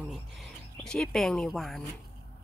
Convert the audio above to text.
นี่ ผักชีแปลงนี่หวาน